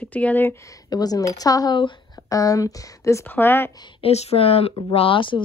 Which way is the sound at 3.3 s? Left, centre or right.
Left.